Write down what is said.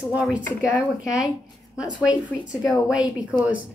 Lorry to go, okay? Let's wait for it to go away because